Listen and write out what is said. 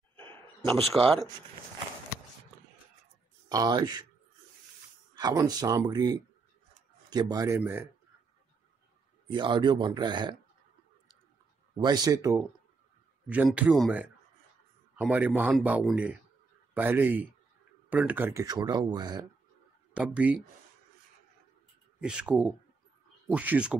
नमस्कार। आज हवन सामग्री के बारे में ये ऑडियो बन रहा है। वैसे तो जंत्रियों में हमारे महान बाबू ने पहले ही प्रिंट करके छोड़ा हुआ है, तब भी इसको उस चीज़ को।